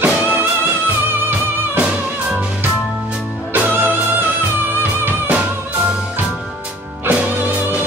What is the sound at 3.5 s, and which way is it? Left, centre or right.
Music, right.